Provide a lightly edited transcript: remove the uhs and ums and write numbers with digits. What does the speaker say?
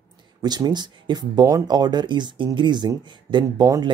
Which means if bond order is increasing, then bond